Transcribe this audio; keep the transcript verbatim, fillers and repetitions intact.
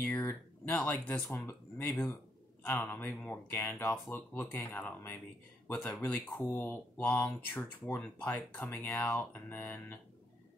Beard, not like this one, but maybe, I don't know, maybe more Gandalf look, looking, I don't know, maybe, with a really cool long church warden pipe coming out, and then